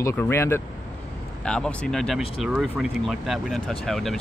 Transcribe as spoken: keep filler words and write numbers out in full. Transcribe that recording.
Look around it. Um, obviously no damage to the roof or anything like that. We don't touch hail damage.